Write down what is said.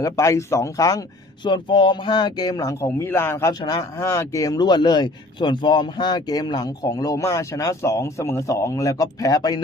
ไป 2 ครั้ง ส่วนฟอร์ม 5 เกมหลังของมิลานครับชนะ 5 เกมรวดเลย ส่วนฟอร์ม 5 เกมหลังของโรม่าชนะ 2 เสมอ 2 แล้วก็แพ้ไป